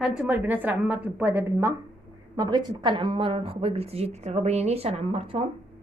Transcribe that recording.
هانتوما البنات راه عمرت البواده بالماء، ما بغيتش نبقى نعمر الخبي، قلت جيت الروبيني نيشان عمرتهم.